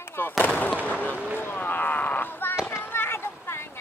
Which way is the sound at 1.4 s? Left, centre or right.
Left.